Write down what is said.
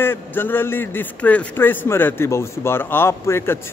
Generally stress में रहती बहुत सी बार। आप एक अच्छी